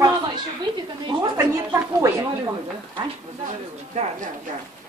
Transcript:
Мама еще выйдет, она Просто нет покоя. А? Да.